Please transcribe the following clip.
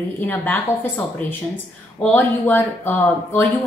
In a back office operations, or you